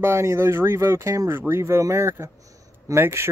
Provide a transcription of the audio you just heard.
Buy any of those Revo cameras, Revo America, make sure.